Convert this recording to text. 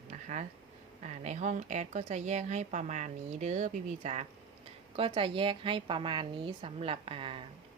นะคะ ในห้องแอดก็จะแยกให้ประมาณนี้เด้อพี่ๆจ๋า ก็จะแยกให้ประมาณนี้สำหรับ